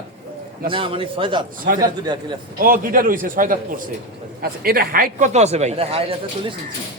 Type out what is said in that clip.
না, মানে ছয় দাঁত। ছয় দাঁত। দুইটা খিল আছে। ও, দুইটা রয়েছে, ছয় দাঁত পড়ছে। আচ্ছা, এটা হাইট কত আছে ভাই? এটা হাইট আছে 40 ইঞ্চি।